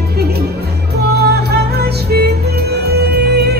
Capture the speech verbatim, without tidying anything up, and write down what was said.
过去。